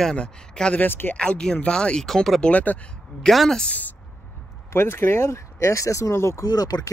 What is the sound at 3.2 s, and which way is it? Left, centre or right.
Speech, centre.